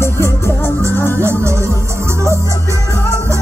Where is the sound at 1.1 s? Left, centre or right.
Right.